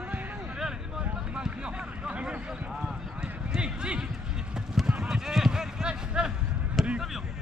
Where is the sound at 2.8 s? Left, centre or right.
Centre.